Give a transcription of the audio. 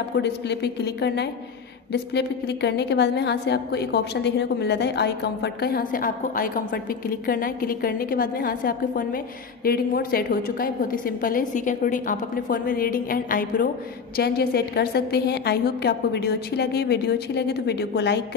आपको डिस्प्ले पे क्लिक करना है। डिस्प्ले पे क्लिक करने के बाद में यहाँ से आपको एक ऑप्शन देखने को मिल जाता है आई कंफर्ट का। यहाँ से आपको आई कंफर्ट पे क्लिक करना है। क्लिक करने के बाद में यहाँ से आपके फ़ोन में reading mode set हो चुका है। बहुत ही सिंपल है। इसी के अकॉर्डिंग आप अपने फ़ोन में reading and eye pro change या सेट कर सकते हैं। I hope कि आपको वीडियो अच्छी लगे। वीडियो अच्छी लगे तो वीडियो को लाइक।